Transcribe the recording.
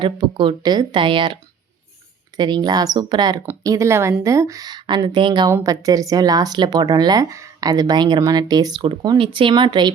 பருப்பு கூட்டு தயார். சரிங்களா? சூப்பராக இருக்கும். இதில் வந்து அந்த தேங்காவும் பச்சரிசியும் லாஸ்ட்டில் போடுறோம்ல, அது பயங்கரமான டேஸ்ட் கொடுக்கும். நிச்சயமாக ட்ரை.